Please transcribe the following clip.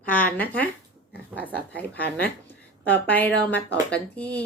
ผ่านนะคะ ภาษาไทยผ่านนะ ต่อไปเรามาต่อกันที่